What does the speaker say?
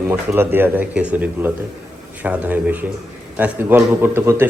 মশলা দেওয়া যায় খিচুড়িগুলোতে, স্বাদ হয় বেশি। আজকে গল্প করতে করতে।